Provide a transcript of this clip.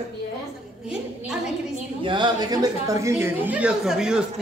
Bien. Dale, Cristi. Ya, dejen de contar jilguerillas, caballos.